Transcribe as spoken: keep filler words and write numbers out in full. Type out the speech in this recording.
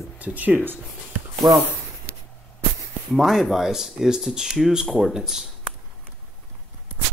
to choose? Well, my advice is to choose coordinates.